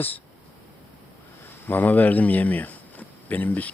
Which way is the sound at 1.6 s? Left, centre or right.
Left.